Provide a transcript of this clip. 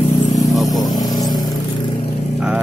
Opo.